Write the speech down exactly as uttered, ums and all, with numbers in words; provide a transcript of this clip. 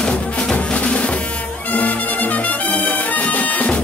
(no speech)